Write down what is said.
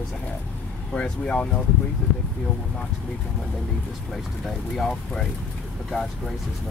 Ahead. For as we all know, the grief that they feel will not leave them when they leave this place today. We all pray for God's grace, His